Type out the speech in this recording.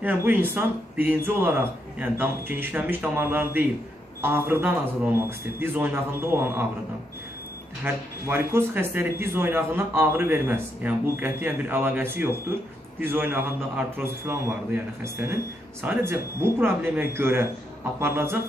Yəni bu insan birinci olaraq, yəni genişlənmiş damarların deyil, ağrıdan azad olmaq istəyir. Diz oynağında olan ağrıdan. Varikoz xəstəliyi diz oynağına ağrı verməz. Yəni bu qətiyyən bir əlaqəsi yoxdur. Diz oynağında artroz falan vardı, yəni xəstənin. Sadəcə bu problemə görə aparılacaq.